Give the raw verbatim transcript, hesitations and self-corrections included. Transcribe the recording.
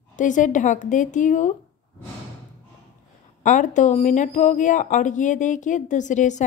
तो इसे ढक देती हूँ और दो मिनट हो गया। और ये देखिए दूसरे साइड।